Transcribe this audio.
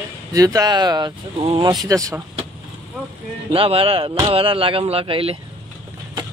जुत्ता मसित छ। नभएर लागौँ ल कहिले।